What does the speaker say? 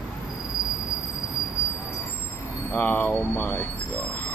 Ao, majko.